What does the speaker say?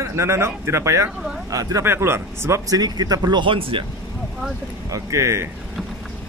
No, no, no. Tidak payah. Tidak payah keluar. Sebab sini kita perlu horn saja. Oh, sorry. Okey.